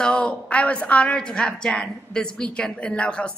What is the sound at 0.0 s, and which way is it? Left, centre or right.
A woman's voice, centre.